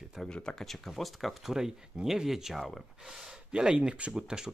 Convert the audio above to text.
Także taka ciekawostka, o której nie wiedziałem. Wiele innych przygód też.